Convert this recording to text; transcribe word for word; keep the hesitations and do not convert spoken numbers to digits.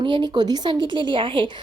यांनी कधी सांगितलेली आहे?